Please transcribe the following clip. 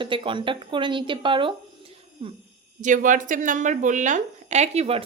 সাথে কন্ট্যাক্ট করে নিতে পারো। যে হোয়াটসঅ্যাপ নাম্বার বললাম, একই।